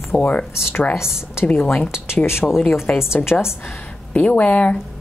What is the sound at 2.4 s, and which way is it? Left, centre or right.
Speech, centre.